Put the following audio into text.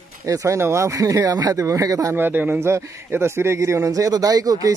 ए छैन, उहाँ पनि माथि भूमिका थानबाट हुनुहुन्छ, यता सूर्यगिरी हुनुहुन्छ, यता दाईको केही।